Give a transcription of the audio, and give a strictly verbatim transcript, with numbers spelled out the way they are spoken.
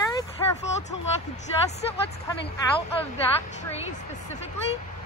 Very careful to look just at what's coming out of that tree specifically.